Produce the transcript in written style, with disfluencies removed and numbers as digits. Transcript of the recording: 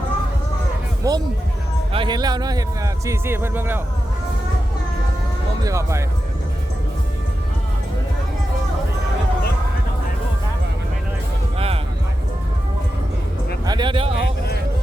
มุมเห็นแล้วเนาะเห็นชี้เพิ่นเบิ่งแล้ว มุมที่เข้าไป เดี๋ยวเอา